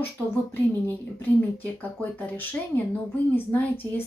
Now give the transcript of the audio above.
Что вы примете какое-то решение, но вы не знаете, если